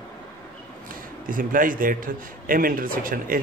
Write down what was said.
This implies that M intersection L.